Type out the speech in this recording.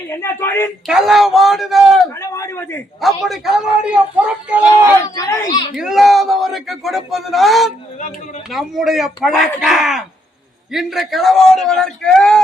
என்ன தொழில்? களவாடுதல். களவாடுவது. அப்படி களவாடிய பொருட்களை இல்லாதவருக்கு கொடுப்பதுதான் நம்முடைய பழக்கம். இன்று களவாடுவதற்கு.